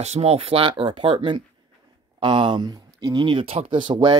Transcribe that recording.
A small flat or apartment, and you need to tuck this away.